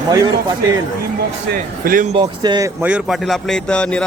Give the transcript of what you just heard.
Mayur Patil. Film बॉक्सचे. Film बॉक्सचे मयूर पाटील आपल्या इथं निरा.